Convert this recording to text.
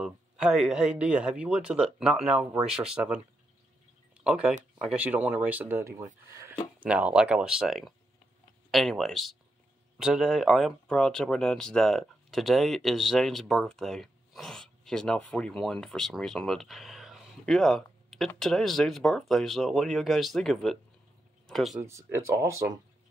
Hey, Nia, have you went to the... Not now, Racer 7. Okay, I guess you don't want to race it anyway. Now, like I was saying. Anyways, today I am proud to pronounce that today is Zane's birthday. He's now 41 for some reason, but yeah, today's Zane's birthday, so what do you guys think of it? Because it's awesome.